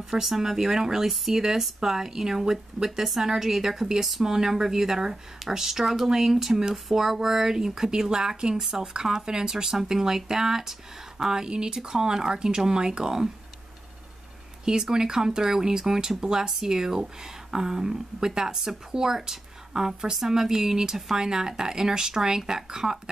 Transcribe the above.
For some of you, I don't really see this, but you know, with this energy, there could be a small number of you that are struggling to move forward. You could be lacking self-confidence or something like that. You need to call on Archangel Michael. He's going to come through and he's going to bless you with that support. For some of you, you need to find that inner strength, that